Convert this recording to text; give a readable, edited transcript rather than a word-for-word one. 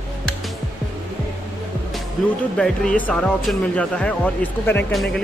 Bluetooth, battery, ये सारा option मिल जाता है। और इसको कनेक्ट करने के लिए।